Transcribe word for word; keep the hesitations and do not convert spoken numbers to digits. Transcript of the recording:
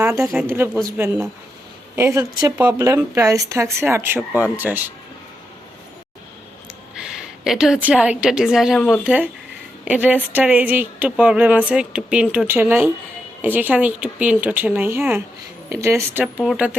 না দেখাই দিলে বুঝবেন না। এই হচ্ছে প্রবলেম। প্রাইস থাকছে আটশো পঞ্চাশ। এটা হচ্ছে আরেকটা ডিজাইনের মধ্যে। এই ড্রেসটার এই যে একটু প্রবলেম আছে, একটু প্রিন্ট ওঠে নাই, এই যেখানে একটু প্রিন্ট ওঠে নাই। হ্যাঁ, এই ড্রেসটা পুরোটাতে।